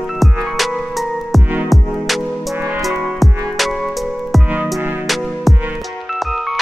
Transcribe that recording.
(no speech)